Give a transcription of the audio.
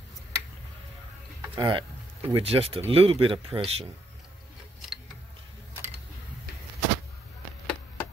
All right, with just a little bit of pressure.